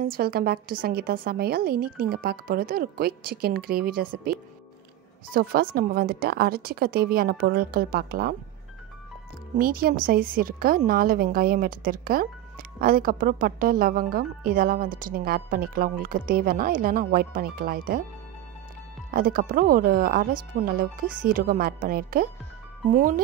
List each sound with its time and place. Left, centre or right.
0.0 s a woman's voice: right
9.6 s a woman's voice: right
19.0 s a woman's voice: right